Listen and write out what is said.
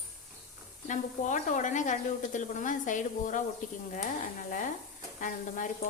நம்ம போட்ட உடனே கரண்டி விட்டு திருப்பணுமா, இந்த சைடு பூரா ஒட்டிக்குங்க. அதனால் நான் இந்த மாதிரி.